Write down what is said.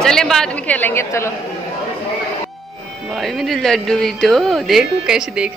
चलें बाद में खेलेंगे, चलो। भाई मेरे लड्डू भी तो देखो कैसे देख।